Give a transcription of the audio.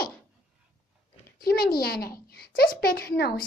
Human DNA. This bit knows.